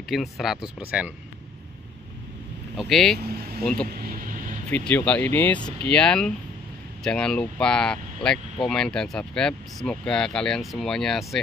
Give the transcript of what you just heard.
Bikin 100%. Oke, untuk video kali ini sekian. Jangan lupa like, komen, dan subscribe. Semoga kalian semuanya sehat.